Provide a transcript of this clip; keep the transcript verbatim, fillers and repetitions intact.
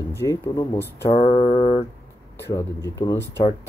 또는 뭐 start라든지 또는 start.